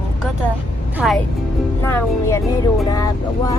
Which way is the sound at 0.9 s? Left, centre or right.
Centre.